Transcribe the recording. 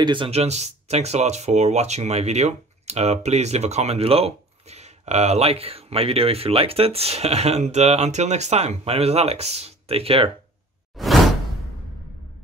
Ladies and gents, thanks a lot for watching my video. Please leave a comment below. Like my video if you liked it. And until next time, my name is Alex. Take care.